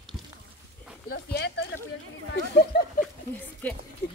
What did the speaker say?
Lo siento, y le fui el. Es que.